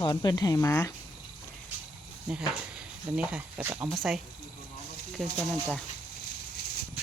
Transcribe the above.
ถอนเพิ่นให้มา นี่ค่ะแบบนี้ค่ะก็จะเอามาใส่ เครื่องตัวนั้นจ้ะ